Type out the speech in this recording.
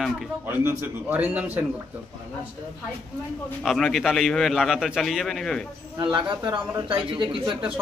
নাম কি? অরিন্দম সেনগুপ্ত। অরিন্দম সেনগুপ্ত। আপনার কি তাহলে এইভাবে লাগাতার চালিয়ে যাবেন এইভাবে? না, লাগাতার আমরা চাইছি যে কিছু একটা।